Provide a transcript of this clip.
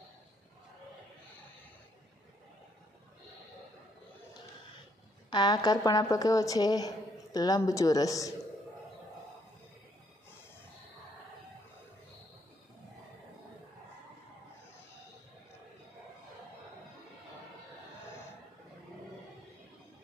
આ આકાર પણ આપણો કેવો છે? લંબચોરસ.